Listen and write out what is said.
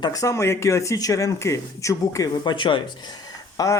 Так само, як і оці черенки, чубуки, вибачаюсь. А